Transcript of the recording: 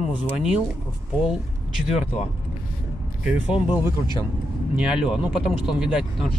Ему звонил в 3:30. Телефон был выключен. Не алло. Ну, потому что он, видать, он же